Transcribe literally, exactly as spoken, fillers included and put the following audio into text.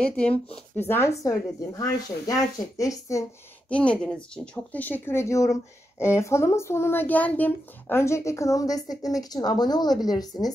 Dedim. Güzel söylediğim her şey gerçekleşsin. Dinlediğiniz için çok teşekkür ediyorum. E, falımın sonuna geldim. Öncelikle kanalımı desteklemek için abone olabilirsiniz.